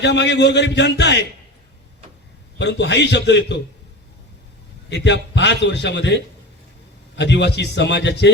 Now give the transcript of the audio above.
मागे गोरगरीब जनता आहे, परंतु हाही शब्द देतो, येत्या 5 वर्षामध्ये आदिवासी समाजाचे.